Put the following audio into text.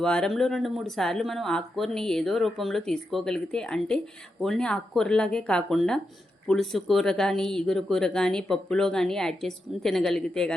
వారంలో 2-3 సార్లు మనం ఆకుకూరని ఏదో రూపంలో తీసుకోగలిగితే, అంటే ఓన్లీ ఆకుకూరలాగే కాకుండా పులుసు కూర కానీ, ఇగురు కూర కానీ, పప్పులో కానీ యాడ్ చేసుకుని తినగలిగితే.